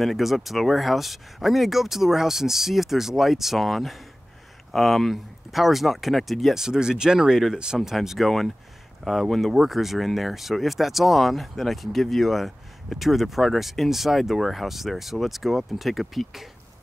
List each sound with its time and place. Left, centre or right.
0.0 s speech: centre